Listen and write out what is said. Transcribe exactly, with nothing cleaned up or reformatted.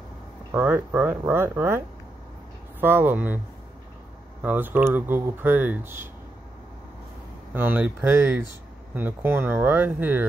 Right, right, right, right. Follow me. Now let's go to the Google page. And on the page in the corner right here,